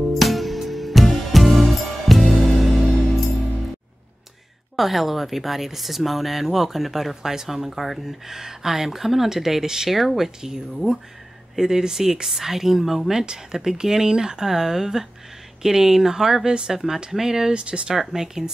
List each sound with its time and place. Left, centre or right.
0.1 s music: centre
4.7 s speech: centre
13.2 s speech: centre
16.7 s speech: centre
17.6 s speech: right
17.9 s speech: centre